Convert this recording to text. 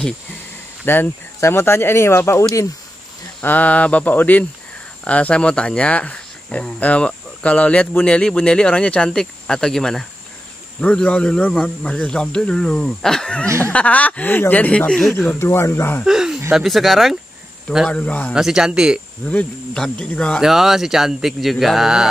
Dan saya mau tanya ini Bapak Udin. Bapak Udin, saya mau tanya, kalau lihat Bu Nelly, Bu Nelly orangnya cantik atau gimana? Dulu dia dulu masih cantik dulu. Dulu ya Jadi cantik, sudah tua sudah. Tapi sekarang tua sudah. Masih cantik. Jadi cantik juga. Oh, masih cantik juga.